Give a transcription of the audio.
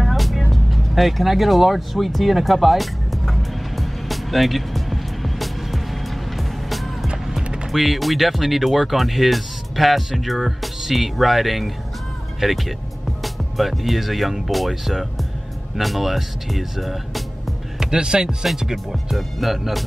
Hey, can I get a large sweet tea and a cup of ice? Thank you. We definitely need to work on his passenger seat riding etiquette, but he is a young boy, so nonetheless, he is, the Saint's a good boy, so no, nothing.